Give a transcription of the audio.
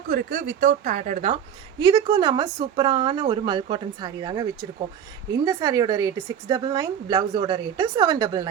இருக்குது, without padded தான். இதுக்கும் நம்ம சூப்பரான ஒரு மல் காட்டன் சாரீ தாங்க வச்சுருக்கோம். இந்த சாரியோட ரேட்டு 699, ப்ளவுஸோட ரேட்டு 799.